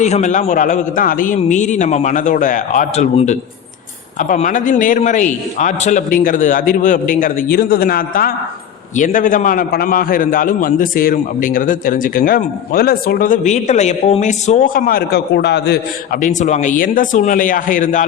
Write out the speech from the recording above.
எல்லாம் ஒரு அளவுக்கு தான், அதையும் மீறி நம்ம மனதோட ஆற்றல் உண்டு. அப்போ மனதில் நேர்மறை ஆற்றல் அப்படிங்கிறது, அதிர்வு அப்படிங்கிறது இருந்ததுன்னா தான் எந்த விதமான பணமாக இருந்தாலும் வந்து சேரும் அப்படிங்கிறத தெரிஞ்சுக்கோங்க. முதல்ல சொல்றது, வீட்டில் எப்பவுமே சோகமாக இருக்கக்கூடாது அப்படின்னு சொல்லுவாங்க. எந்த சூழ்நிலையாக இருந்தாலும்.